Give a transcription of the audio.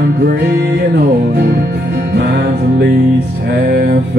I'm gray and old, mine's at least half.